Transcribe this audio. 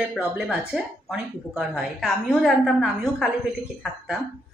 Problem আছে, অনেক উপকার হয়। এটা আমিও জানতাম না, আমিও খালি পেটে থাকতাম।